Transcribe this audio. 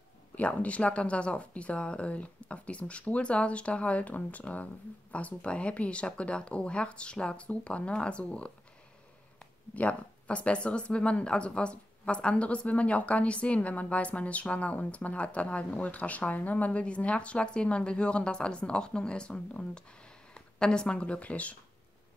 Ja, und ich lag dann, saß auf diesem Stuhl, saß ich da halt und war super happy. Ich habe gedacht, oh, Herzschlag, super, ne? Also, ja, was Besseres will man, also was anderes will man ja auch gar nicht sehen, wenn man weiß, man ist schwanger und man hat dann halt einen Ultraschall, ne? Man will diesen Herzschlag sehen, man will hören, dass alles in Ordnung ist und dann ist man glücklich.